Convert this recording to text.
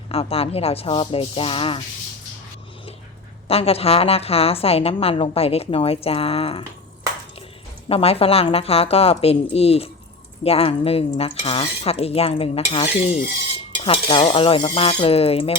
เอาตามที่เราชอบเลยจ้า ตั้งกระทะนะคะ ใส่น้ำมันลงไปเล็กน้อยจ้า หน่อไม้ฝรั่งนะคะก็เป็นอีกอย่างหนึ่งนะคะ ผักอีกอย่างหนึ่งนะคะที่ผัดแล้วอร่อยมากๆเลยไม่